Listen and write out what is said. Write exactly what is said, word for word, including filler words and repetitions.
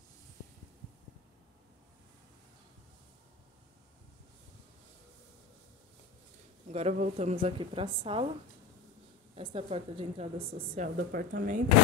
Agora voltamos aqui para a sala. Esta é a porta de entrada social do apartamento.